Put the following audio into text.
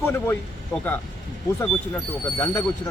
పోయి ఒక పూసగుచ్చినట్టు, ఒక దండగుచ్చినట్టు.